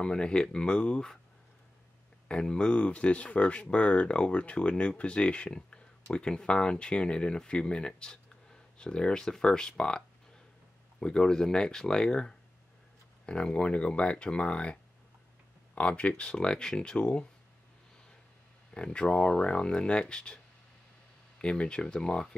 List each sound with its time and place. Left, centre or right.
0.0 s speech: centre
2.2 s speech: centre
18.7 s speech: centre
21.4 s speech: centre